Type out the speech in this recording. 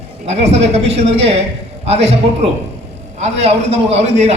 ನಗರಸಭೆ ಕಮಿಷನರ್ಗೆ ಆದೇಶ ಕೊಟ್ಟರು. ಆದರೆ ಅವರಿಂದ ಏನು.